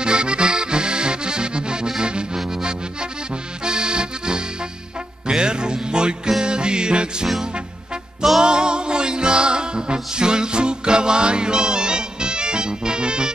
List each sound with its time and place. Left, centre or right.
0.0 s accordion: right
3.6 s accordion: right
5.2 s music: right
8.4 s music: right